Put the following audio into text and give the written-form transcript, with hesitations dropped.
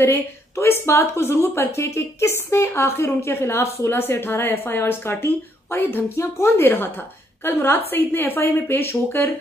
करे तो इस बात को जरूर परखे कि किसने आखिर उनके खिलाफ 16 से 18 FIRs काटी और ये धमकियां कौन दे रहा था। कल मुराद सईद ने FIA में पेश होकर।